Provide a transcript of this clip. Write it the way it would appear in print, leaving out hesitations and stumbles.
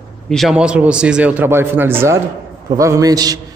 E já mostro pra vocês aí o trabalho finalizado. Provavelmente.